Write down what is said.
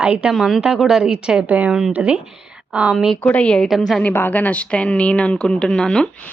Item అంతా కూడా reach అయిపోయి ఉంటుంది. మీకు కూడా ఈ ఐటమ్స్ అన్నీ బాగా నచ్చుతాయని నేను అనుకుంటున్నాను.